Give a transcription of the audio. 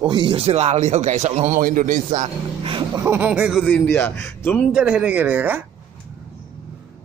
Oh iya sih, lali aku gak iso ngomong Indonesia. Ngomongnya kudu India. Tum jadi kene.